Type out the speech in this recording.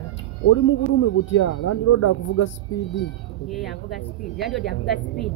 Oli mu bulumi butya? Landlord akuvuga speed. Ye anvuga speed, landlord anvuga speed.